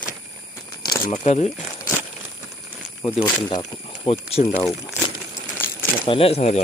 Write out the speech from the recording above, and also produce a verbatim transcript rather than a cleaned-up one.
നമുക്കത് ബുദ്ധിമുട്ടുണ്ടാക്കും, ഒച്ചുണ്ടാവും, പല സംഗതികളും.